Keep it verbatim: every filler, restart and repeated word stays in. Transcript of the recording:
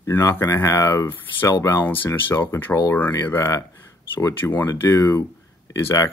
You're not gonna have cell balancing or cell control or any of that. So what you wanna do is actually